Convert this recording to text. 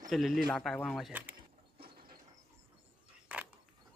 这里拉大弯弯线。